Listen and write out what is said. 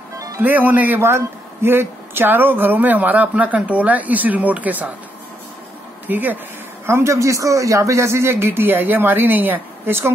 Play होने के बाद ये चारों घरों में हमारा अपना कंट्रोल है इस रिमोट के साथ, ठीक है। हम जब जिसको यहाँ पे जैसे ये गिटी है, ये हमारी नहीं है, इसको हम।